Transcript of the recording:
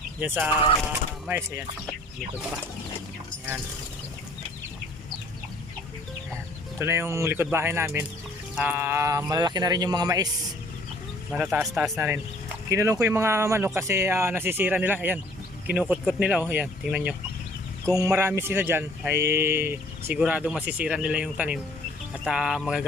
Diyan sa mais, ayan. Likod pa. Ayan. Ayan. Ito na yung likod bahay namin. Malalaki na rin yung mga mais. Matataas-taas na rin. Kinulong ko yung mga manok kasi nasisira nila. Ayan. Kinukutkot nila oh. Ayan, tingnan nyo. Kung marami sila dyan ay siguradong masisira nila yung tanim at.